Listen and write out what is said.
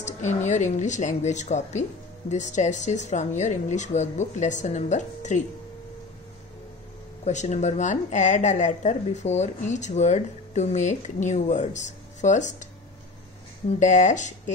In your English language copy. This test is from your English workbook, lesson number 3. Question number 1. Add a letter before each word to make new words. First, dash.